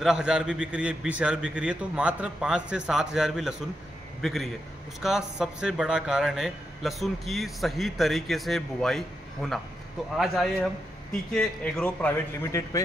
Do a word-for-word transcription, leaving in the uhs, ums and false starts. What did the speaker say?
पंद्रह हज़ार भी बिक रही है, बीस हज़ार बिक रही है, तो मात्र पाँच से सात हज़ार भी लहसुन बिक रही है। उसका सबसे बड़ा कारण है लहसुन की सही तरीके से बुआई होना। तो आज आए हम टीके agro private limited पे।